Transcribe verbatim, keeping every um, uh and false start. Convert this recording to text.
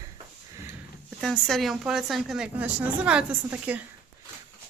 Tę serię polecam, nie pamiętam, jak ona się nazywa, ale to są takie.